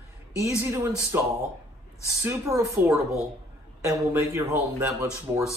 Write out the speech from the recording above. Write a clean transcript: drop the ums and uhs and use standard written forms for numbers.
Easy to install, super affordable, and will make your home that much more